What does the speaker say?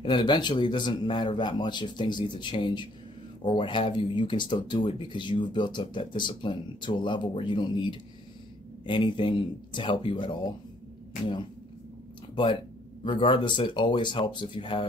And then eventually it doesn't matter that much if things need to change or what have you, you can still do it because you've built up that discipline to a level where you don't need anything to help you at all. But regardless, it always helps if you have